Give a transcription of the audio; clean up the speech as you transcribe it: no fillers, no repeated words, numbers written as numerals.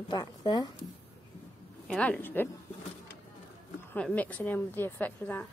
Back there. Yeah, that looks good. Like mixing in with the effect of that.